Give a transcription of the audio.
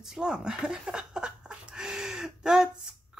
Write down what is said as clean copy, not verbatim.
It's long. That's